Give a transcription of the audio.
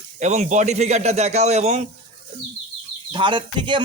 এবং বডি ফিগারটা দেখাও এবং ধারের থেকে।